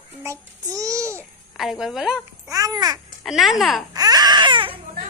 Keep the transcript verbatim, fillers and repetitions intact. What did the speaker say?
আরেকবার বলো। না না।